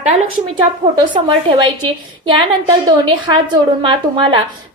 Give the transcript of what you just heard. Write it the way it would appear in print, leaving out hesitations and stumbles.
लक्ष्मीच्या photo समोर ठेवायची. यानंतर दोन्ही हात जोडून मा तुम्हाला.